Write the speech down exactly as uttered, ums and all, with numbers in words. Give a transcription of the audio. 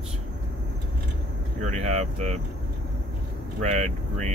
You already have the red, green,